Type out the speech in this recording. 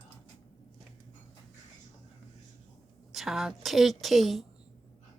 자, KK.